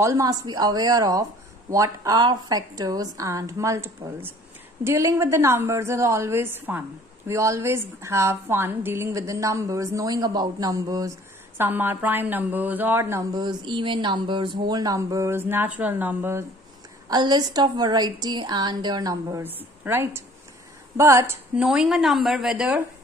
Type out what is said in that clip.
All must be aware of what are factors and multiples. Dealing with the numbers is always fun. We always have fun dealing with the numbers, knowing about numbers. Some are prime numbers, odd numbers, even numbers, whole numbers, natural numbers, a list of variety and their numbers, right? But knowing a number, whether